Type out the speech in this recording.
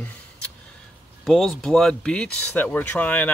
Bull's blood beets that we're trying